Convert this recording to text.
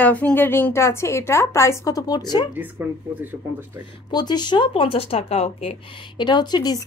Finger রিংটা আছে, এটা প্রাইস কত পড়ছে? ডিসকাউন্ট 2550 টাকা। 2550 টাকা, ওকে। এটা হচ্ছে।